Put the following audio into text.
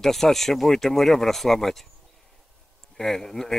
Достаточно будет ему ребра сломать.